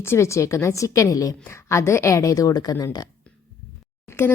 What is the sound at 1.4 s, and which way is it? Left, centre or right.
A woman's voice, left.